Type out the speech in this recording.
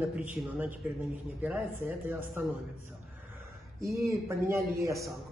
Причину, она теперь на них не опирается, и это остановится. И поменяли ей осанку.